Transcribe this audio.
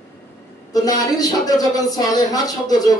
তো নারীর সাথে যখন সালেহাত শব্দ যোগ